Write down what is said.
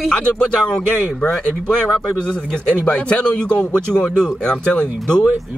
I just put y'all on game, bro. If you playing rock, paper, scissors against anybody, tell them what you gonna do. And I'm telling you, do it. You